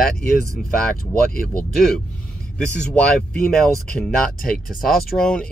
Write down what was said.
That is, in fact, what it will do. This is why females cannot take testosterone.